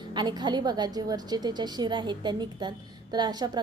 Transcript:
आणि खाली बघा, जे वरचे त्याच्या शिरा आहेत त्या निघतात. तर अशा.